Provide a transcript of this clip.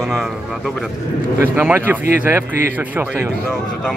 Она одобрят. То есть норматив есть, заявка есть, все остается. Да, уже там.